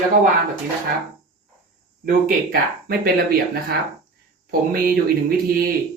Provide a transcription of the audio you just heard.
แล้วก็วางแบบนี้นะครับ ดูเกะกะไม่เป็นระเบียบนะครับ ผมมีอยู่อีกหนึ่งวิธี